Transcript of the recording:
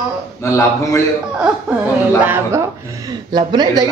ନା ଲାଭ ମିଳିବ? ଲାଭ ନାହିଁ।